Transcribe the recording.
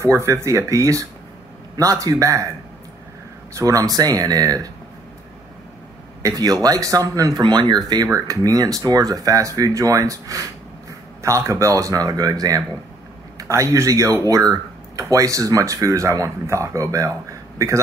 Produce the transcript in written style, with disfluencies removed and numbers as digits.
$4.50 a piece. Not too bad. So what I'm saying is, if you like something from one of your favorite convenience stores or fast food joints, Taco Bell is another good example. I usually go order twice as much food as I want from Taco Bell because